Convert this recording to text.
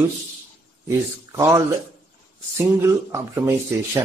Is called single optimization.